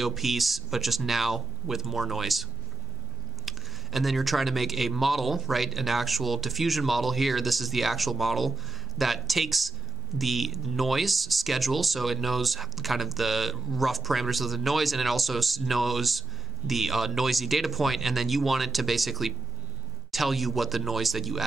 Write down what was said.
Piece, but just now with more noise. And then you're trying to make a model, right? An actual diffusion model here. This is the actual model that takes the noise schedule, so it knows kind of the rough parameters of the noise, and it also knows the noisy data point, and then you want it to basically tell you what the noise that you